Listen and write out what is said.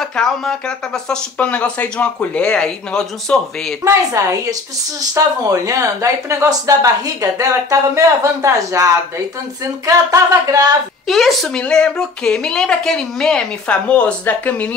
Calma, que ela tava só chupando um negócio aí de uma colher, aí, negócio de um sorvete. Mas aí as pessoas estavam olhando aí pro negócio da barriga dela, que tava meio avantajada, e estão dizendo que ela tava grávida. Isso me lembra o quê? Me lembra aquele meme famoso da Camilinha.